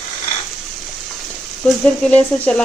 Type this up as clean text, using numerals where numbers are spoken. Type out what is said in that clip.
कुछ देर के लिए ऐसे चला।